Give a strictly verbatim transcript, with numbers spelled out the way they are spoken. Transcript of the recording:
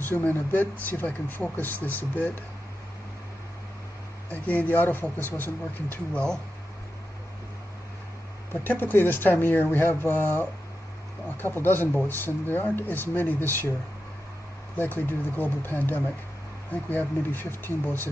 Zoom in a bit, see if I can focus this a bit. Again, the autofocus wasn't working too well. But typically this time of year we have uh, a couple dozen boats, and there aren't as many this year, likely due to the global pandemic. I think we have maybe fifteen boats.